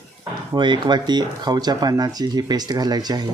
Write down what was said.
व एक वाटी खाऊच्या पानाची ही पेस्ट घालायची आहे.